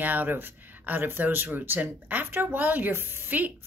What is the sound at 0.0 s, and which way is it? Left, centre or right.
Speech, right.